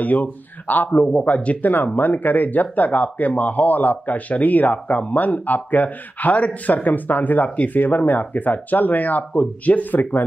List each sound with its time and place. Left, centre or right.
0.0 s a man's voice: left